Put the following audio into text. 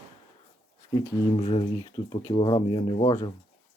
Скільки їм вже їх тут по кілограму, я не важив.